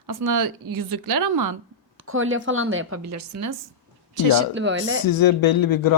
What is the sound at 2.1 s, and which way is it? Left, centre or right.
Speech, right.